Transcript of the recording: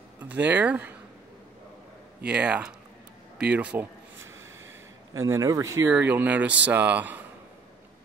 There. Yeah, beautiful. And then over here you'll notice